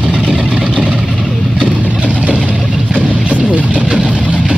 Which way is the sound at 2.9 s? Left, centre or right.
Right.